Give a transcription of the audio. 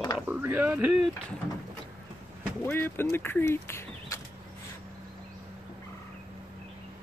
Bobber got hit. Way up in the creek.